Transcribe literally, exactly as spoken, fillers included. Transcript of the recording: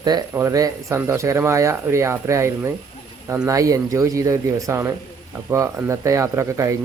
വളരെ സന്തോഷകരമായ ഒരു യാത്രയായിരുന്നു. നന്നായി എൻജോയ് ചെയ്ത ഒരു ദിവസമാണ്. അപ്പോൾ അന്നത്തെ യാത്രയൊക്കെ കഴിഞ്ഞു.